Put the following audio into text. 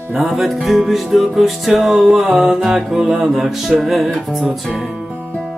Nawet gdybyś do kościoła na kolanach szedł co dzień.